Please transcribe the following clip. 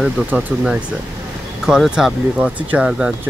دوتاتون نگذره. کار تبلیغاتی کردن که.